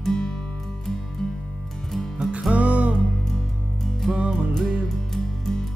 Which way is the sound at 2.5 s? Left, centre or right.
Right.